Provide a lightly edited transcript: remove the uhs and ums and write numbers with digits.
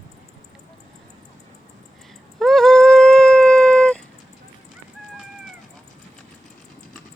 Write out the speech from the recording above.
Woohoo!